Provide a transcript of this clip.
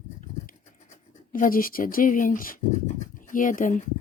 29, 1.